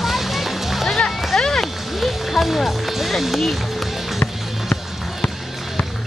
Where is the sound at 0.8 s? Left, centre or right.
Centre.